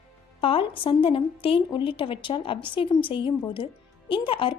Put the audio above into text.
பால், சந்தனம், தேன் உள்ளிட்டவற்றால் அபிஷேகம் செய்யும் போது இந்த